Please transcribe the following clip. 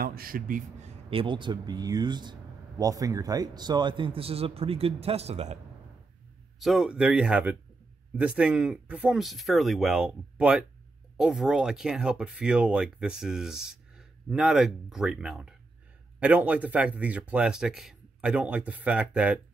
Should be able to be used while finger tight, so I think this is a pretty good test of that. So there you have it. This thing performs fairly well, but overall I can't help but feel like this is not a great mount. I don't like the fact that these are plastic. I don't like the fact that